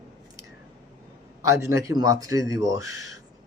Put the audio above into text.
আজ নাকি মাতৃদিবস।